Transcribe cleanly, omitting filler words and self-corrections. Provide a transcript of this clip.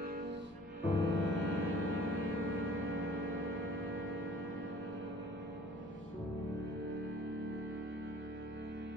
(no speech)